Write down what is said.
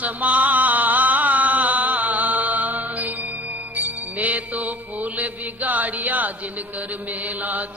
समाय। मैं तो फूल बिगाड़िया जिनकर मेला।